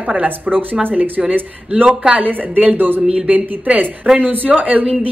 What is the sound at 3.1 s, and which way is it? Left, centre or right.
A woman's voice, right.